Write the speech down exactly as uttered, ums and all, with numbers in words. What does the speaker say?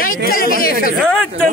Telugu Desam.